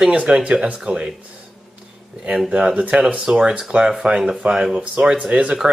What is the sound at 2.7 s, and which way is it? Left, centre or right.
Speech, right.